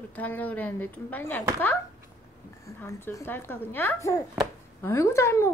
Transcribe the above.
부터 하려고 그랬는데 좀 빨리 할까? 다음 주부터 할까 그냥? 아이고 잘 먹어.